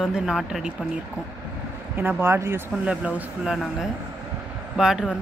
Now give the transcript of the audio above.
வந்து not ready பண்ணியிருக்கோம். ஏன்னா பார்டர் யூஸ் பண்ணல ப்ளவுஸ் ஃபுல்லாக. நாங்கள் பார்டர் வந்து.